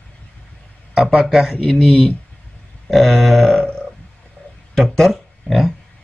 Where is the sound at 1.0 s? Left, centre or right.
Centre.